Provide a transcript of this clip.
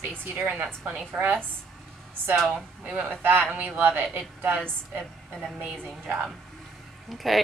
Space heater, and that's plenty for us. So we went with that, and we love it. It does an amazing job. Okay.